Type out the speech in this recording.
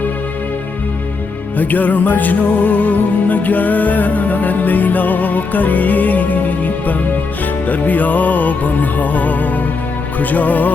اگر مجنون اگر لیلا غریبم در بیابان‌ها کجا.